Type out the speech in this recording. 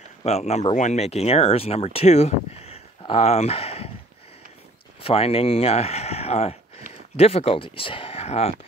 Well, number one, making errors. Number two, finding difficulties.